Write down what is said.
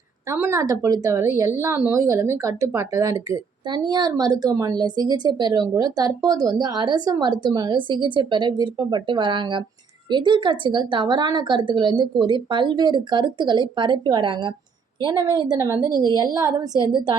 தமிழ்நாட்டை பொறுத்தவரை எல்லா நோய்களுமே கட்டுப்பாட்டில் தான் இருக்குது. தனியார் மருத்துவமனையில் சிகிச்சை பெறவங்க கூட தற்போது வந்து அரசு மருத்துவமனையில் சிகிச்சை பெற விருப்பப்பட்டு வராங்க. எதிர்க்கட்சிகள் தவறான கருத்துக்களை வந்து கூறி பல்வேறு கருத்துக்களை பரப்பி வராங்க. எனவே இதனை வந்து நீங்கள் எல்லாரும் சேர்ந்து.